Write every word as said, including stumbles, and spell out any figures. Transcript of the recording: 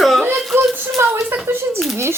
No jak go otrzymałeś, tak to się dziwisz.